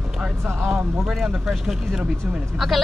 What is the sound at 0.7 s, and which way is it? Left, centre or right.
A woman's voice, centre.